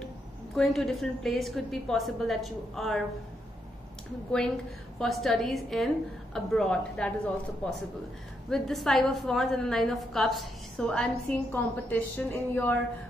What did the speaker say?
Going to a different place could be possible that you are going for studies in abroad. That is also possible. With this Five of Wands and the Nine of Cups, so I'm seeing competition in your